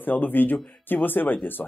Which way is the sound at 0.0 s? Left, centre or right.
Left.